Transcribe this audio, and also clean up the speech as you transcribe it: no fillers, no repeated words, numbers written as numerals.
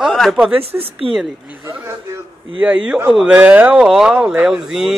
Deu pra ver essa espinha ali. E aí o Léo, ó, o Léozinho.